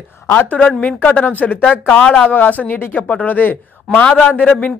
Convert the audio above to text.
அத்துடன் மின் கட்டணம் செலுத்த கால அவகாசம் நீட்டிக்கப்பட்டுள்ளது. மாதாந்திர மின்